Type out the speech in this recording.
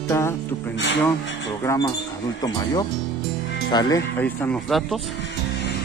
Está tu pensión, programa adulto mayor. Sale, ahí están los datos.